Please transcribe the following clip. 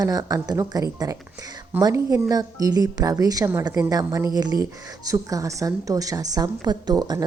ಅಂತಲೂ ಕರೀತಾರೆ. ಮನೆಯನ್ನು ಗಿಳಿ ಪ್ರವೇಶ ಮಾಡೋದ್ರಿಂದ ಮನೆಯಲ್ಲಿ ಸುಖ, ಸಂತೋಷ, ಸಂಪತ್ತು ಅನ್ನೋದು.